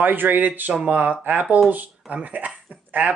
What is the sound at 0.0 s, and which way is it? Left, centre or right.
Speech, right.